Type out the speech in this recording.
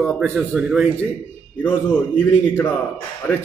Operations నిర్వహించి ఈరోజు evening ఇక్కడ అరెస్ట్.